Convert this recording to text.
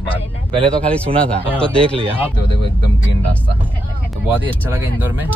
पहले तो खाली सुना था, अब तो देख लिया। तो देखो एकदम क्लीन रास्ता, तो बहुत ही अच्छा लगा इंदौर में।